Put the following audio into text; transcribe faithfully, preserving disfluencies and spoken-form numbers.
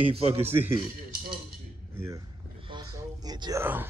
Ain't fucking see it. Yeah. Get y'all.